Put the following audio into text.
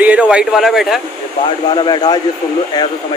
ये जो व्हाइट वाला बैठा है, ये बाट वाला बैठा है, जिसको हम लोग ऐसे समझ।